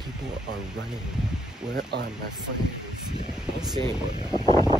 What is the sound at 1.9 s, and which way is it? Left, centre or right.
Speech, right.